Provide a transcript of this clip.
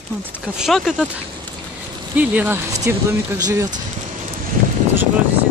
Вот тут ковшак этот. И Лена в тех домиках живет. Тут уже вроде.